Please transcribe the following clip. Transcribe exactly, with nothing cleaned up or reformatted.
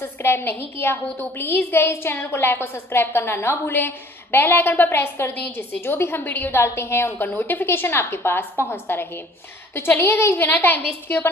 Subscribe नहीं किया हो तो please guys channel को लाइक और सब्सक्राइब करना ना भूलें, बेल आइकन पर प्रेस कर दें जिससे जो भी हम वीडियो डालते हैं उनका नोटिफिकेशन आपके पास पहुंचता रहे। तो चलिए गाइस बिना टाइम वेस्ट किए।